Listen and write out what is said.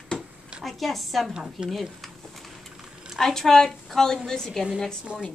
I guess somehow he knew. I tried calling Liz again the next morning.